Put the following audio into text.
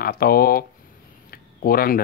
Atau kurang.